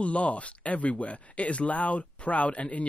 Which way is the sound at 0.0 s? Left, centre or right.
Left.